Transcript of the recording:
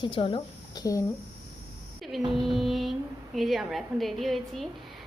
চলো খেয়ে নিই। ইভিনিং, এই যে আমরা এখন রেডি হয়েছি।